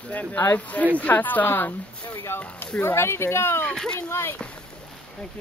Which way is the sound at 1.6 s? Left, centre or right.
Left.